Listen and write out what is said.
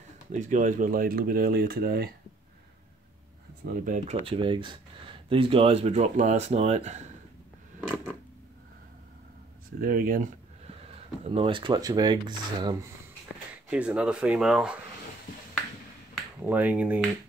These guys were laid a little bit earlier today. It's not a bad clutch of eggs. These guys were dropped last night. So there again, a nice clutch of eggs. Here's another female laying in the